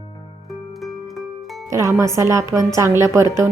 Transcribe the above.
तर हा मसाला आपण चांगला परतवून.